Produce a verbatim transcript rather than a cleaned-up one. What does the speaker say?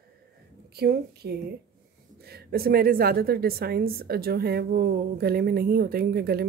क्योंकि वैसे मेरे ज़्यादातर डिज़ाइंस जो हैं वो गले में नहीं होते, क्योंकि गले में।